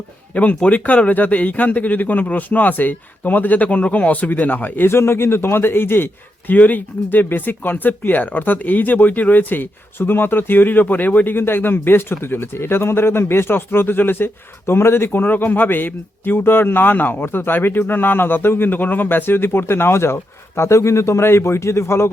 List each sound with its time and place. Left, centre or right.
0.3 s speech: left